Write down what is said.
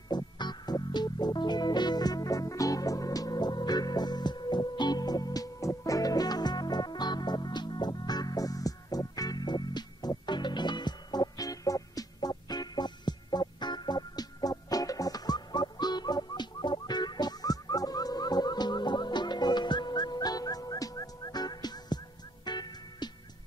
(no speech)